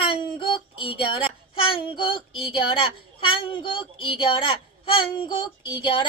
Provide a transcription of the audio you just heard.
한국 이겨라, 한국 이겨라, 한국 이겨라, 한국 이겨라.